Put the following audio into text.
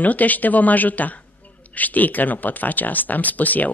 Minute și te vom ajuta. Știi că nu pot face asta, am spus eu.